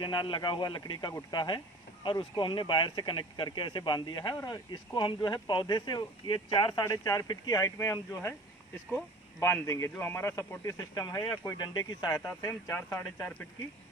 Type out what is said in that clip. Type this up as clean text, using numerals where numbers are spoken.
नाल लगा हुआ लकड़ी का गुटका है और उसको हमने वायर से कनेक्ट करके ऐसे बांध दिया है। और इसको हम जो है पौधे से ये 4-4.5 फीट की हाइट में हम जो है इसको बांध देंगे। जो हमारा सपोर्टिव सिस्टम है या कोई डंडे की सहायता से हम 4-4.5 फीट की।